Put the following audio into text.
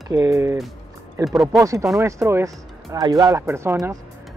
Que el propósito nuestro es ayudar a las personas.